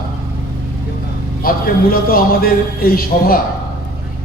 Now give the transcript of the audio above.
আজকে মূলত আমাদের এই সভা।